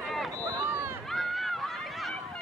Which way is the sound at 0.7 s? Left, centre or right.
Right.